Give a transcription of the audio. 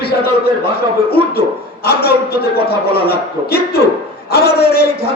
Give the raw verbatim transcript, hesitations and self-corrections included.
আদালতের ভাষা হবে উর্দু, আমরা উর্দুতে কথা বলা লাগতো। কিন্তু আমাদের এই।